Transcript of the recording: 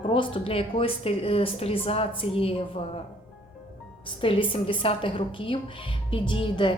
Просто для якоїсь стилізації в стилі 70-х років підійде.